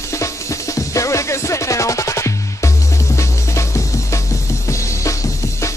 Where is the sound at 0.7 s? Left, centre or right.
Left.